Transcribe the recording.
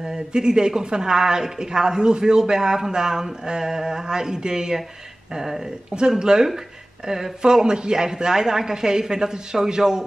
Dit idee komt van haar. Ik haal heel veel bij haar vandaan. Haar ideeën. Ontzettend leuk. Vooral omdat je je eigen draai eraan kan geven. En dat is sowieso.